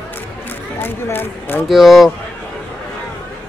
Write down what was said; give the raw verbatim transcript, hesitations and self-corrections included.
Thank you ma'am. Thank you.